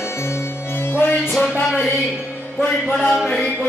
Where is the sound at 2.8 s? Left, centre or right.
Left.